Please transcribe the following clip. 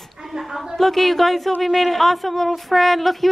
Look at you guys, Sophie made an awesome little friend. Look, he